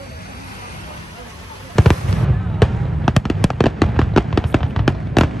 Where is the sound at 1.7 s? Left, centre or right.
Centre.